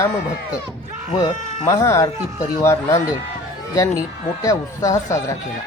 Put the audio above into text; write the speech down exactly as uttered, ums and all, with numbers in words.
रामभक्त व महाआरती परिवार नांदेड यांनी मोठ्या उत्साहात साजरा केला.